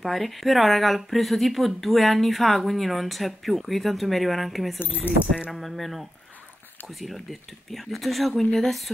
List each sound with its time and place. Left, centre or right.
0.0 s a woman's voice: centre
5.1 s speech: left
5.5 s a woman's voice: centre